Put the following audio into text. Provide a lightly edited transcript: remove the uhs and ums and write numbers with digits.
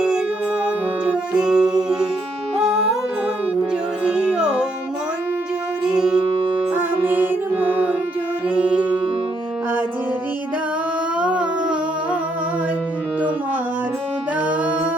মঞ্জুরি, ও মঞ্জুরি, ও মঞ্জুরি, আমের মঞ্জুরি, আজ হৃদয় তোমার।